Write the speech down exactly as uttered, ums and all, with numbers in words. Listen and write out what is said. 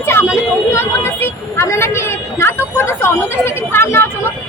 আমরা নাকি অভিনয় করতেছি, আমরা নাকি নাটক করতেছি অন্য দেশ থেকে ত্রাণ নেওয়ার জন্য।